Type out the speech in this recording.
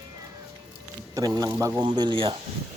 Trim ng bagong bilya.